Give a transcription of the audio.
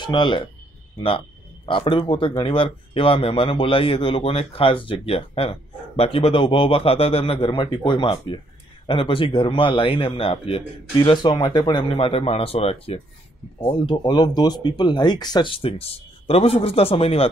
ન લે ના. આપણે બી પોતે ઘણીવાર એવા મહેમાનો બોલાવીએ તો એ લોકોને એક ખાસ જગ્યા, હે ને, બાકી બધા ઊભા ઊભા ખાતા હોય તો એમના ઘરમાં ટીપોઈમાં આપીએ અને પછી ઘરમાં લાઈન એમને આપીએ, પીરસવા માટે પણ એમની માટે માણસો રાખીએ. All of those people like such things. પ્રભુ ઈસુ ખ્રિસ્તના સમયની વાત.